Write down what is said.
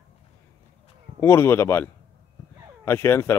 وغردوة بال. هشين.